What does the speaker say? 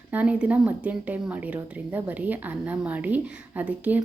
ನಾನು ಈ ದಿನ ಮಧ್ಯಾಹ್ನ ಟೈಮ್ ಮಾಡಿರೋದ್ರಿಂದ ಬರೀ ಅನ್ನ ಮಾಡಿ ಅದಕ್ಕೆ.